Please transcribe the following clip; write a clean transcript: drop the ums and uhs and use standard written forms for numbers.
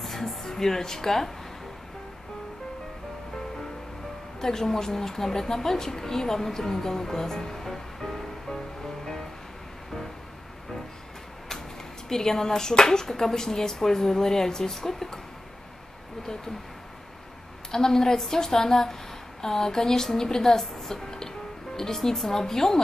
Свежачка. Также можно немножко набрать на пальчик и во внутренний уголок глаза. Теперь я наношу тушь. Как обычно, я использую L'Oreal Telescopic. Вот эту. Она мне нравится тем, что она, конечно, не придаст ресницам объема.